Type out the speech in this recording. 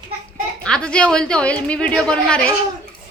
आता जे होईल ते होईल, मी व्हिडिओ बनवणार आहे.